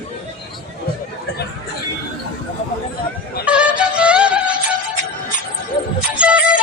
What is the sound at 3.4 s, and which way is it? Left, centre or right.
Music, centre.